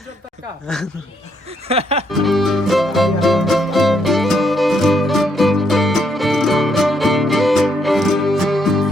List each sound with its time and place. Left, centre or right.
0.7 s speech: centre
1.6 s music: centre
2.0 s music: centre